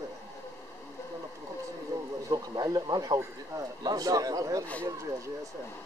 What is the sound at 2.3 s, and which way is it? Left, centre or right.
Speech, right.